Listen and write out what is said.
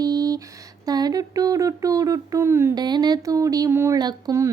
தடுட்டுடுட்டுடுட்டுண்டென துடி முழக்கும்.